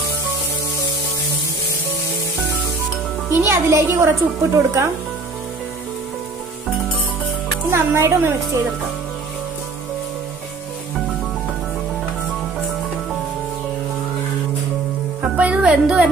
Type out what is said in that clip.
ഇനി അതിലേക്ക് കുറച്ച് ഉപ്പിട്ട് കൊടുക്കാം. ഇനി നന്നായിട്ടൊന്ന് മിക്സ് ചെയ്തെടുക്കാം. അപ്പൊ ഇത് വെന്ത്.